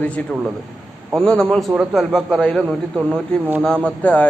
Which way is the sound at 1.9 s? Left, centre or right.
Centre.